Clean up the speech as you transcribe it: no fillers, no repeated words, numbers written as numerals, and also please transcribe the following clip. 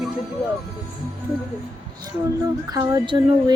তো চলো, খাওয়ার জন্য।